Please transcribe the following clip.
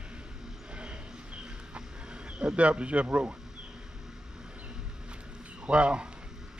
Adapter just broke. Wow.